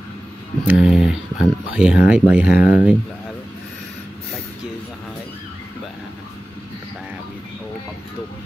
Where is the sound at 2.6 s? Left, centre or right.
Centre.